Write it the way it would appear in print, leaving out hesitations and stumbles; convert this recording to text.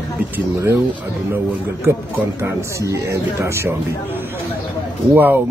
Bitim réew, àdduna wërngal këpp, kontaan ci invitation bi. Waaw.